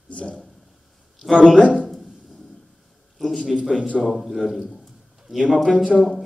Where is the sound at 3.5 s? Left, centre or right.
Centre.